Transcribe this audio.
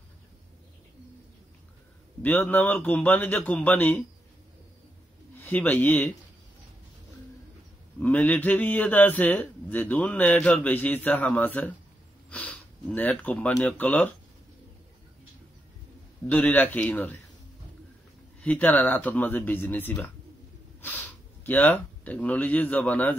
Vietnamor kumpani de kumpani híbaye militariye de asé, zedún netor beci issá ham asé, net kumpani ókkolor dóri raké ínore. Hítarar átot mazé bizines íba. Kiyá? Teknolojir zobana.